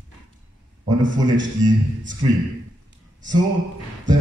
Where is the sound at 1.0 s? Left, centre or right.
Right.